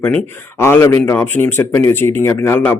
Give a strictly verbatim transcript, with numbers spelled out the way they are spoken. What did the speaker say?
பண்ணி ஆல் அப்படின்ற ஆப்ஷனையும் செட் பண்ணி வச்சுக்கிட்டீங்க அப்படின்னா நான்.